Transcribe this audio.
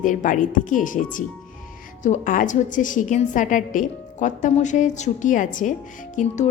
বাড়ি থেকে এসেছি। তো আজ হচ্ছে সেকেন্ড স্যাটারডে, কর্তামশাইয়ের ছুটি আছে, কিন্তু।